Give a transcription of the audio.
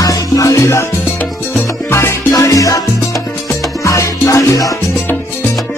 Ay, claridad, ay, claridad, ay, claridad.